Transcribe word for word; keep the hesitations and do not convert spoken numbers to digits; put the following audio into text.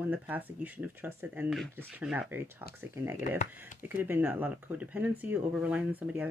In the past that you shouldn't have trusted, and it just turned out very toxic and negative. It could have been a lot of codependency, over-relying on somebody.